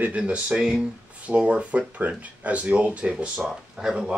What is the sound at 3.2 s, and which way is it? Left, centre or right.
Speech, centre.